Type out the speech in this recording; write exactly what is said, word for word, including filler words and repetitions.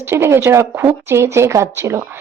লেগেছিল আর খুব চেয়ে চেয়ে খাচ্ছিল।